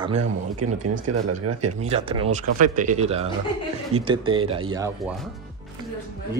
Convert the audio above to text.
Mi amor, que no tienes que dar las gracias. Mira, tenemos cafetera y tetera y agua. Y